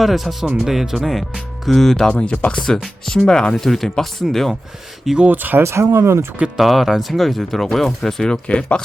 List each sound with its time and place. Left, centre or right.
0.0 s speech: centre
2.1 s speech: left; by 4.5 s centre
5.3 s speech: right
5.6 s speech: right
6.6 s speech: centre